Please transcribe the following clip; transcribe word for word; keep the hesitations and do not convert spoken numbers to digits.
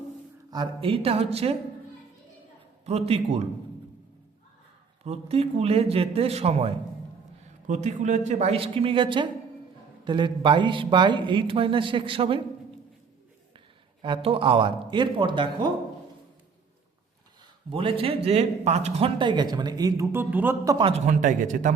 আর এইটা হচ্ছে প্রতিকূল। প্রতিকূলে যেতে সময়, প্রতিকূলে হচ্ছে বাইশ কিমি গেছে, তাহলে বাইশ by eight minus x হবে এত আওয়ার। এরপর দেখো, বলেছে যে পাঁচ ঘন্টায় গেছে, মানে এই দুটো দূরত্ব পাঁচ ঘন্টায় গেছে। তা।